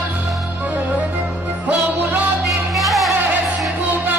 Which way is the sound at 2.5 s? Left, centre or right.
Centre.